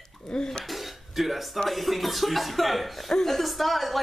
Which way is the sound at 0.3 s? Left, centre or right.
Centre.